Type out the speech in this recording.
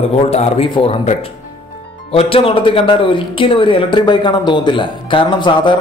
Revolt RV 400. ഒറ്റ നോട്ടത്തിൽ കണ്ടാൽ ഒരിക്കലും ഒരു ഇലക്ട്രിക് ബൈക്കാണെന്ന് തോന്നത്തില്ല. കാരണം സാധാരണ